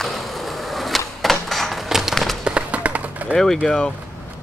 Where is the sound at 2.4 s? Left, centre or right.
Centre.